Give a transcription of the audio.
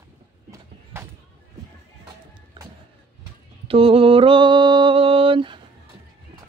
Turon.